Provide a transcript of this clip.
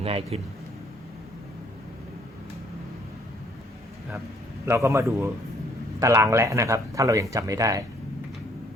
ง่ายขึ้น ครับเราก็มาดู ตารางและนะครับ ถ้าเรายังจำไม่ได้